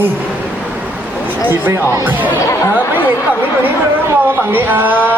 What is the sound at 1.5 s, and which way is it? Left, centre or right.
Speech, right.